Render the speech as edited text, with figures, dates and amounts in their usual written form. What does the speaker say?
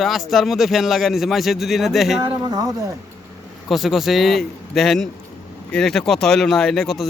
রাস্তার মধ্যে ফ্যান লাগাই নিছে, মানুষের যদি না দেখে কষে কষে দেখেন, এর একটা কথা হইলো না, এটা কথা।